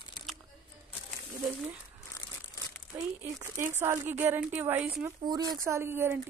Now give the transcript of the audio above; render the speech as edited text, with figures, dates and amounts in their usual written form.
ये देखिए भाई, एक साल की गारंटी है भाई, इसमें पूरी एक साल की गारंटी।